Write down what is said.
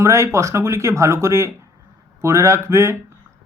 তোমরা এই প্রশ্নগুলিকে ভালো করে পড়ে রাখবে।